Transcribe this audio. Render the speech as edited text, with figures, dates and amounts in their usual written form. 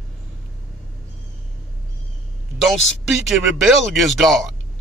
Don't speak and rebel against God.